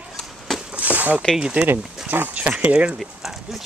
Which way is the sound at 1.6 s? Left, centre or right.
Right.